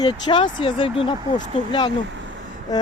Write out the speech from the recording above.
Є час, я зайду на пошту, гляну.